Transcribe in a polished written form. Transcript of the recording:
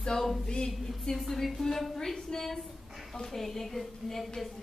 So big, it seems to be full of richness. Okay, let's get.